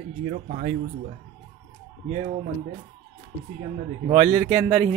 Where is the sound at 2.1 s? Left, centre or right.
Right.